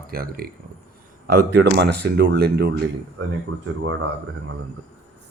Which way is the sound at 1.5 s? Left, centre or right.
Right.